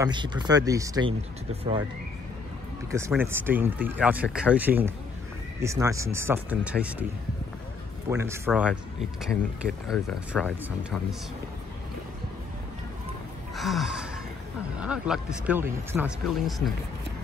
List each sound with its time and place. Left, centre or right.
0.0 s speech: centre
3.1 s speech: centre
8.1 s speech: centre
9.8 s speech: centre
13.6 s gasp: centre
14.8 s speech: centre